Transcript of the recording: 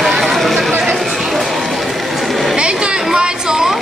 Hej, to je moje co?